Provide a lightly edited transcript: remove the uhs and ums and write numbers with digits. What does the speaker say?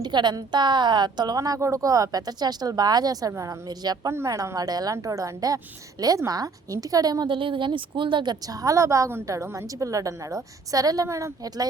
ఇంటికాడ ఎంత తొలవ నా కొడుకో పెద్ద చేష్టలు బాగా చేస్తాడు మేడం, మీరు చెప్పండి మేడం వాడు ఎలాంటోడు అంటే, లేదు మా ఇంటికాడేమో తెలియదు కానీ స్కూల్ దగ్గర చాలా బాగుంటాడు, మంచి పిల్లాడు అన్నాడు. సరేలే మేడం ఎట్లా.